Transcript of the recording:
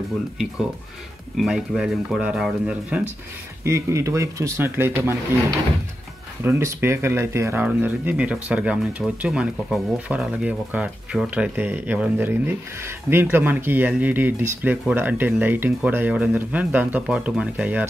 Eco mic volume కూడా రావడం జరిగింది ఫ్రెండ్స్. ఇటువైపు చూసినట్లయితే మనకి రెండు స్పీకర్లు అయితే రావడం జరిగింది. మీరు ఒకసారి గమనించవచ్చు. మనకి ఒక ఊఫర్ అలాగే ఒక ట్యూటర్ అయితే ఇవ్వడం జరిగింది. దీంట్లో మనకి ఎల్ఈడి డిస్ప్లే కూడా అంటే లైటింగ్ కూడా ఇవ్వడం జరిగింది. దాంతోపాటు మనకి ఐఆర్.